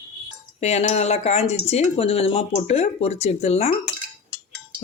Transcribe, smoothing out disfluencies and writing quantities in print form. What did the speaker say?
இப்போ எண்ணெய் நல்லா காஞ்சிச்சு. கொஞ்சம் கொஞ்சமாக போட்டு பொரிச்சு எடுத்துடலாம்.